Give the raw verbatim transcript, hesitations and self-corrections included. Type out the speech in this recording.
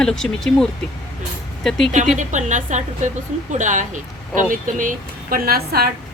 महालक्ष्मीची मूर्ती, तर ती किती? त्यामध्ये पन्नास साठ रुपयापासून पुढं आहे, कमीत कमी पन्नास साठ.